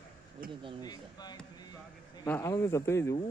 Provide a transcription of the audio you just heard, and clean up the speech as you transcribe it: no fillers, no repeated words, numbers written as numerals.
ওইটা তো মুসা। না, আলমগীর তো এই যে।